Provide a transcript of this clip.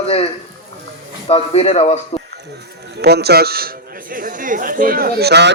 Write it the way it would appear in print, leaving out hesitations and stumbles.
তাকবীরের আওয়াজ 50, 60।